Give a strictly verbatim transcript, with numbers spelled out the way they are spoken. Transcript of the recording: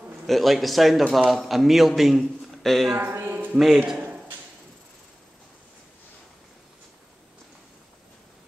Like the sound of a, a meal being uh, made.